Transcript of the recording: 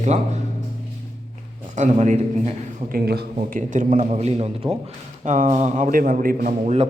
அந்த மாதிரி இருக்குங்க. ஓகேங்களா? ஓகே, திரும்ப நம்ம வெளியில் வந்துட்டோம். அப்படியே மறுபடியும் இப்போ நம்ம உள்ளே.